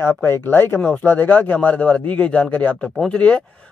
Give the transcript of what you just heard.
आपका एक लाइक हमें हौसला देगा कि हमारे द्वारा दी गई जानकारी आप तक पहुंच रही है।